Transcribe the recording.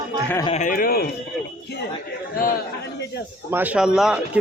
মাশাআল্লাহ।